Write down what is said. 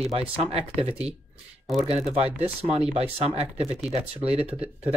by some activity, and we're going to divide this money by some activity that's related to